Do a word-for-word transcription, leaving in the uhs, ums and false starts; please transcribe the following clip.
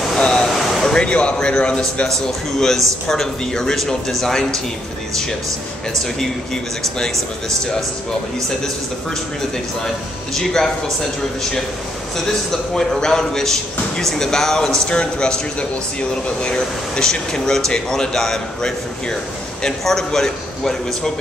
Uh, a radio operator on this vessel who was part of the original design team for these ships. And so he, he was explaining some of this to us as well. But he said this was the first room that they designed, the geographical center of the ship. So this is the point around which, using the bow and stern thrusters that we'll see a little bit later, the ship can rotate on a dime right from here. And part of what it, what it was hoping